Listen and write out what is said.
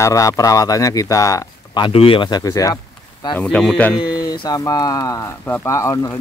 Cara perawatannya kita pandu ya Mas Agus ya. Siap. Tadi mudah-mudahan sama Bapak owner.